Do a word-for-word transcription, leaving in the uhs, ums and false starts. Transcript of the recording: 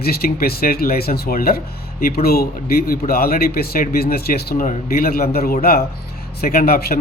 Existing pesticide license holder. ఇప్పుడు D ఇప్పుడు already pesticide business చేస్తున్న డీలర్లందరూ కూడా సెకండ్ ఆప్షన్.